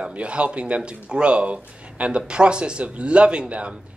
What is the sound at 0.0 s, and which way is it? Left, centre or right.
Speech, right.